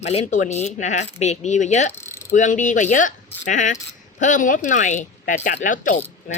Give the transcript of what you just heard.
มาเล่นตัวนี้นะคะ เบรกดีกว่าเยอะ เฟืองดีกว่าเยอะนะคะเพิ่มงบหน่อยแต่จัดแล้วจบนะ